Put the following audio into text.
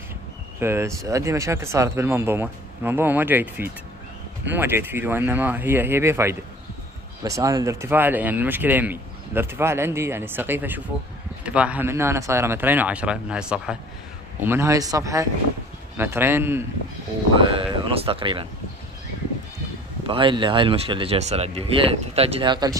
بس عندي مشاكل صارت بالمنظومة، المنظومة ما جاي تفيد، مو ما جاي تفيد، وإنما هي بيها فايدة، بس أنا الارتفاع يعني المشكلة يمي، الارتفاع اللي عندي يعني السقيفة شوفوا ارتفاعها من هنا صايرة 2.10 متر من هاي الصفحة، ومن هاي الصفحة 2.5 متر تقريبا. فهاي المشكلة اللي جاي تصير عندي، هي تحتاج لها أقل.